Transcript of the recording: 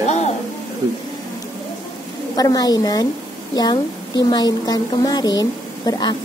Permainan yang dimainkan kemarin berakhir.